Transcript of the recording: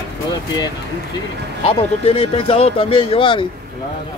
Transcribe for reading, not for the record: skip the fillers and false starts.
Todo de pierna, sí. Ah, pero tú tienes dispensador también, Giovanni. Claro.